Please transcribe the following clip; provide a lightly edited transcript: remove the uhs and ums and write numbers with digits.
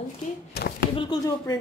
के ये बिल्कुल जो प्रिंट।